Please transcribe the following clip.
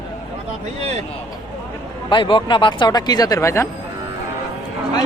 ভাই বকনা বাচ্চা ওটা কি জাতের ভাইজান?